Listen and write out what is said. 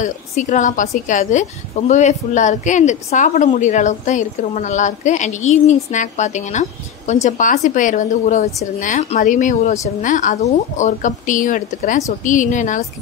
சீக்கிரம்லாம் பசிக்காது, ரொம்பவே ஃபுல்லாக இருக்குது. அண்ட் சாப்பிட முடிகிற அளவுக்கு தான் இருக்குது, ரொம்ப நல்லாயிருக்கு. And evening snack பார்த்தீங்கன்னா கொஞ்சம் பாசிப்பயிர் வந்து ஊற வச்சுருந்தேன், மதியமே ஊற வச்சுருந்தேன். அதுவும் ஒரு கப் டீயும் எடுத்துக்கிறேன். ஸோ டீ இன்னும் என்னால் ஸ்கிப்